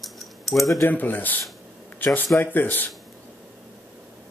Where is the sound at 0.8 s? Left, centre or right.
Left.